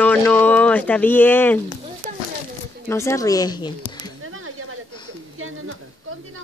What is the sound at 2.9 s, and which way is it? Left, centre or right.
Speech, centre.